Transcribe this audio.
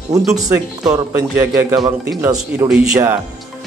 Untuk sektor penjaga gawang timnas Indonesia.